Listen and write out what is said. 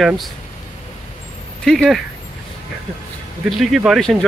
ठीक है, दिल्ली की बारिश एंजॉय।